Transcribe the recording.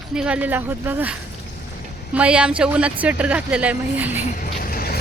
निघालेलो आहोत बघा. मैया आमच्या उन्हात स्वेटर घातलेला आहे मैयाने.